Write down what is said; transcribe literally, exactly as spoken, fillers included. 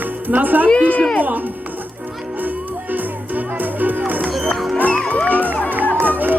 Назад біжимо.